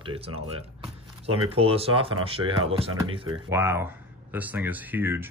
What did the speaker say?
Updates and all that. So let me pull this off and I'll show you how it looks underneath here. Wow, this thing is huge.